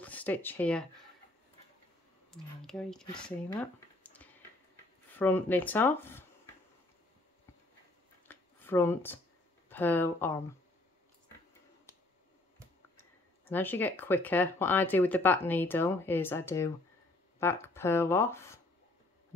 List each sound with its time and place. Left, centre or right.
0.0 s speech: centre
2.3 s speech: centre
8.3 s a sound: centre
9.7 s speech: centre
13.5 s speech: centre